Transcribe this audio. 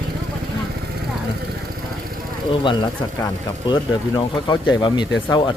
วันราชการก็เปิดเด้อพี่น้อง ข้อยเข้าใจว่ามีแต่เสาร์อา